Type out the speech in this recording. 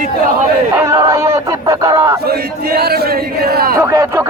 এই লড়াইয়ে জিতবে কারা? যুগে যুগে।